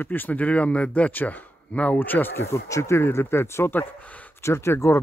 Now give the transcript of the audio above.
Кирпично-деревянная дача на участке, тут 4 или 5 соток в черте города.